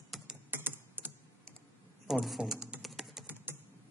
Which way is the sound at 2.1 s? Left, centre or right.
Centre.